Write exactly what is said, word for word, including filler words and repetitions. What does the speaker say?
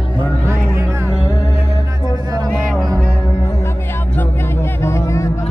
मैं ढूंढने को ज़माने में जब वफा।